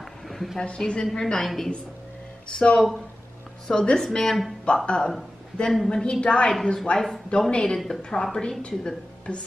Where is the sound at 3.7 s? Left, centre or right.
Centre.